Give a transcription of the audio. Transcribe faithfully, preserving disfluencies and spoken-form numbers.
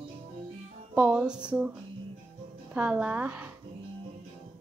Posso falar?